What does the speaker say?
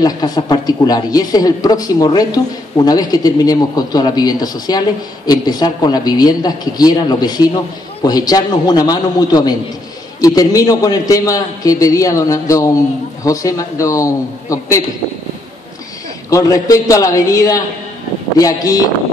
Las casas particulares. Y ese es el próximo reto, una vez que terminemos con todas las viviendas sociales, empezar con las viviendas que quieran los vecinos, pues echarnos una mano mutuamente. Y termino con el tema que pedía don Pepe, con respecto a la avenida de aquí.